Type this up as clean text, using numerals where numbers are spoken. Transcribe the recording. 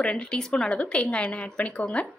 2 teaspoon அளவு தேங்காய் எண்ணெய் ஆட் பண்ணிக்கோங்க.